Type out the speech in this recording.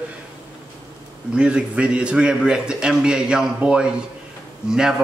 Music video. So we're gonna be reacting to NBA YoungBoy Never.